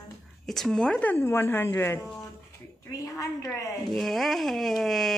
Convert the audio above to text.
It's more than 100. 2, 300. Yay!